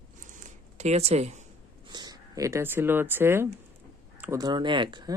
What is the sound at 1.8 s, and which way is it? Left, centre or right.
Speech, centre.